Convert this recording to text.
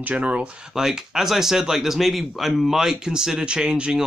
General. Like, as I said, like, there's maybe I might consider changing.